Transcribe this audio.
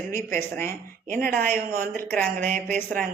செல்வி பேசுகிறேன். என்னடா இவங்க வந்திருக்கிறாங்களே பேசுகிறாங்க.